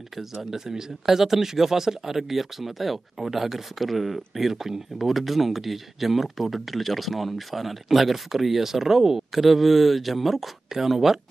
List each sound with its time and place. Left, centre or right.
0.1 s speech: centre